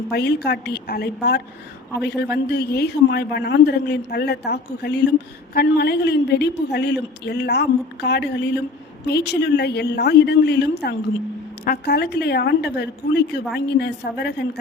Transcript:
பயில் காட்டி அழைப்பார். அவைகள் வந்து ஏகமாய் வனாந்தரங்களின் பள்ளத்தாக்குகளிலும் கன்மலைகளின் வெடிப்புகளிலும் எல்லா முட்காடுகளிலும் மேய்ச்சலுள்ள எல்லா இடங்களிலும் தங்கும். அக்காலத்திலே ஆண்டவர் கூலிக்கு வாங்கின சவரகன்.